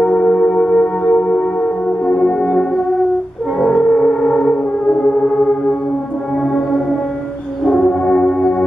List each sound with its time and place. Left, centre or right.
0.0 s singing bowl: left
2.0 s music: left
3.7 s gong: left
7.6 s music: left